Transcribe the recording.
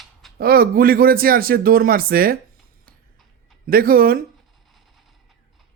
ও গুলি করেছি আর সে দৌড় মারছে। দেখুন।